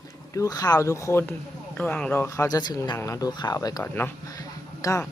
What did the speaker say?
ดูข่าวทุกคนระหว่างรอเขาจะถึงหนังเนาะดูข่าวไปก่อนเนาะ ก็